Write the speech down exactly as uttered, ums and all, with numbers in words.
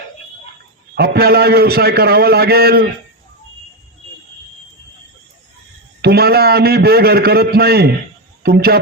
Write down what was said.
आपल्याला व्यवसाय करावा लागेल. तुम्हाला आम्ही बेघर करत नाही. तुमच्या.